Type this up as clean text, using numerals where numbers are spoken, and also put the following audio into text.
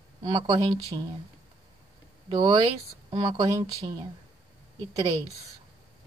Uma correntinha, 2, uma correntinha e 3.